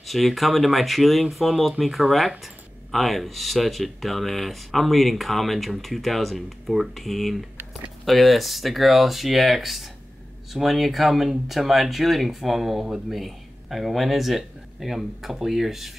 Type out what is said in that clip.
So you're coming to my cheerleading formal with me, correct? I am such a dumbass. I'm reading comments from 2014. Look at this. The girl, she asked, so when you coming to my cheerleading formal with me? I go, when is it? I think I'm a couple years.